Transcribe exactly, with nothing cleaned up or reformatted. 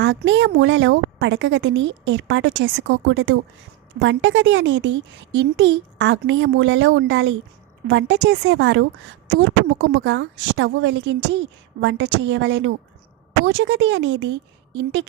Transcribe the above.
ఆగ్నేయ మూలలో పడకగదిని ఏర్పాటు చేసుకోకూడదు. వంటగది అనేది ఇంటి ఆగ్నేయ మూలలో ఉండాలి. వంట చేసేవారు తూర్పు ముఖముగా స్టవ్ వెలిగించి వంట చేయవలెను. పూజగది అనేది ఇంటికి.